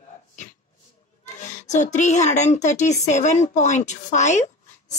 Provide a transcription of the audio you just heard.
So 337.5.